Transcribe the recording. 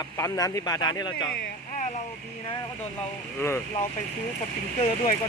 ปั๊มน้ำที่บาดาลที่เราเจาะ ถ้าเรามีนะก็โดนเรา อืม เราไปซื้อสปริงเกอร์ด้วยก็